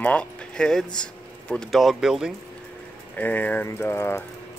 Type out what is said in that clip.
Mop heads for the dog building, and